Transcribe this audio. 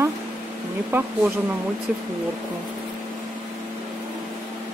Не похожа на мультифлорку.